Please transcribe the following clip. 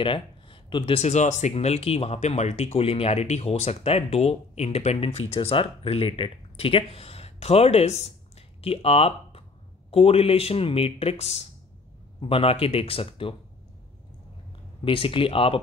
रहा है, तो this is a signal कि वहाँ पे मल्टी कोलिनियरिटी हो सकता है, दो independent features are related, ठीक है। थर्ड is कि आप कोरिलेशन मैट्रिक्स बना के देख सकते हो। बेसिकली आप।